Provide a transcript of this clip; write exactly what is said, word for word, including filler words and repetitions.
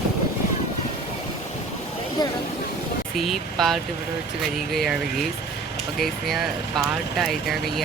ഈ പാട്ട് ഇവിടെ വെച്ച് കഴിയുകയാണ് ഗെയ്സ്. അപ്പോൾ ഗെയ്സ്, ഞാൻ പാട്ടായിട്ടാണ് ഈ.